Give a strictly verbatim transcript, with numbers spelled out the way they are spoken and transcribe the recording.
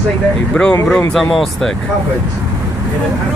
I brum brum za mostek. Covered.